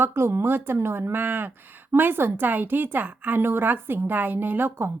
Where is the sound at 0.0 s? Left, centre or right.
Right.